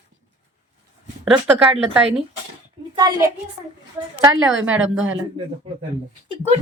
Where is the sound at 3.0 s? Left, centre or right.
Centre.